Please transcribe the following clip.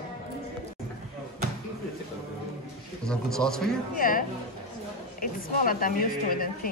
Is that good size for you? Yeah. It's smaller than I'm used to it than.